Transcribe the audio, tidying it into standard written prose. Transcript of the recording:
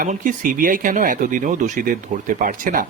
এমনকি সিবিআই কেন এতদিনেও দোষীদের ধরতে পারছে না,